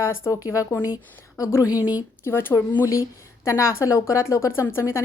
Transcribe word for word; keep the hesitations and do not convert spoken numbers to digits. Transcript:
असतो किंवा कोणी गृहिणी किंवा छो मुली, त्यांना असं लवकरात लवकर चमचमीत आणि.